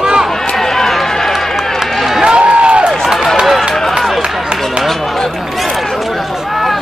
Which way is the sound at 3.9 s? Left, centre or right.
Centre.